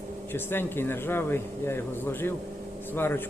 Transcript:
Чистенький, нержавий, я його зложив, сварочку.